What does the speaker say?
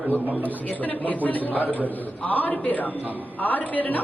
எத்தனை? 6 பேரா? 6 பேருனா?